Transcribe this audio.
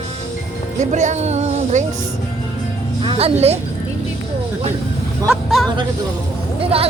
Libre ang drinks? Anli? Hindi po. Hindi na.